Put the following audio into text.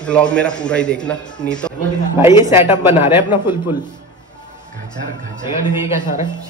Vlog मेरा पूरा ही देखना, नहीं तो भाई ये सेटअप बना रहे हैं अपना फुल फुल। कैसा आ रहा है?